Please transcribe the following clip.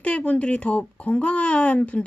분들이 더 건강한 분들.